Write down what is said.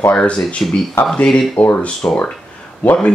Requires it to be updated or restored. What we